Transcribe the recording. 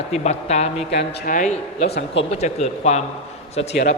ฏิบัติตามมีการใช้แล้วสังคมก็จะเกิดความเสถียร